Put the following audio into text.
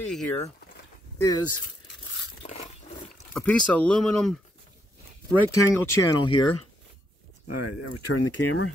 Here is a piece of aluminum rectangle channel here. All right, I turn the camera.